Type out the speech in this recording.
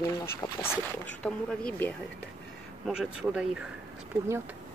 Немножко посыпала, что там муравьи бегают. Может, сода их спугнет.